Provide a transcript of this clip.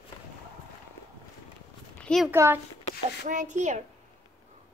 You've got a plant here.